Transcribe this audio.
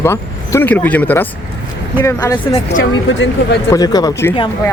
W którym kierunku idziemy teraz? Nie wiem, ale synek chciał mi podziękować za Podziękował ci. Kupiłam.